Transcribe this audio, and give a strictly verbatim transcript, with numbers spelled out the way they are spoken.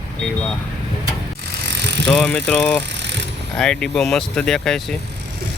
એ વાહ. તો મિત્રો, આઈડી બહુ મસ્ત દેખાય છે.